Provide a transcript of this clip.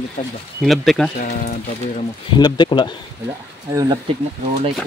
Yung labtek na? Sa baboy ramo. Yung labtek wala. Wala. Ayun, labtik na. Rolay ko.